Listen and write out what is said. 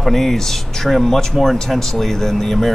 Japanese trim much more intensely than the American.